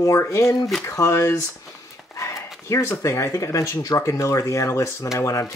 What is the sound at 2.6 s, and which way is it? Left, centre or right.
Speech, left.